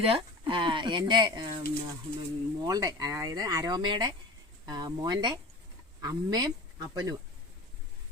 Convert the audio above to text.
ഇത് എന്റെ മോളുടെ, അതായത് അരോമയുടെ മോന്റെ അമ്മയും അപ്പനും.